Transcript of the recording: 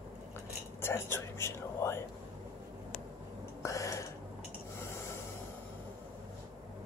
צעצועים של הוואי.